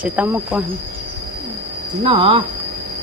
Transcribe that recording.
Chỉ tao một con. Nó.